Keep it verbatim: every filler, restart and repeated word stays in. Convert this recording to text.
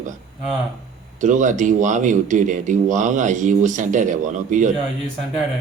အာ သူတို့ကဒီဝါးပင်ကိုတွေ့တယ်ဒီဝါးကရေကိုဆန်တက်တယ်ပေါ့နော်ပြီးတော့ ရေဆန်တက်တယ်။